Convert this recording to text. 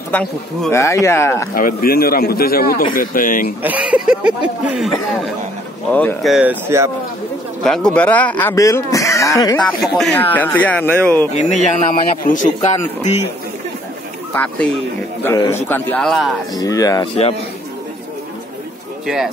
Petang bubuk. Lah iya. Awet biyen yo rambutnya saya utuh keriting. Oke, siap. Bang Kumbara ambil. Mantap pokoknya. Gantian ayo. Ini yang namanya blusukan di Pati, enggak blusukan di alas. Iya, siap. Yes.